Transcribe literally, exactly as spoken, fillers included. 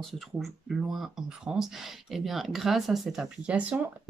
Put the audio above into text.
Se trouve loin en France, et eh bien grâce à cette application,